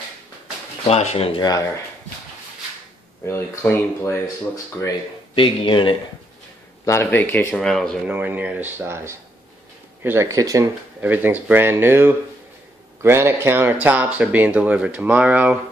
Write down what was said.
Washer and dryer. Really clean place, looks great. Big unit. A lot of vacation rentals are nowhere near this size. Here's our kitchen. Everything's brand new. Granite countertops are being delivered tomorrow.